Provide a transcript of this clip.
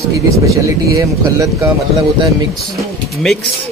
इसकी भी स्पेशलिटी है, मुखल्लत का मतलब होता है मिक्स। मिक्स।